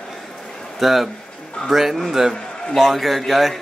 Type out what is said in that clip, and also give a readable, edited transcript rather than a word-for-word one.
The Briton, the long-haired guy.